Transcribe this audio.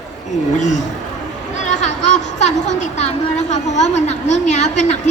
โอ้ย นั่นแหละค่ะก็ฝากทุกคนติดตามด้วยนะคะ เพราะว่าเหมือนหนังเรื่องนี้เป็นหนังที่